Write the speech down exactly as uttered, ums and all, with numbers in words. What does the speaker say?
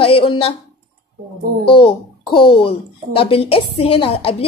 إيه قلنا؟ O. Call. طب ال S هنا قبليها.